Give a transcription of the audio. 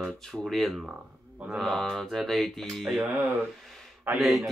初恋嘛，那在内地，有没有内。